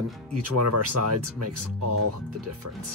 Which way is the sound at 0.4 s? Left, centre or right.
Right.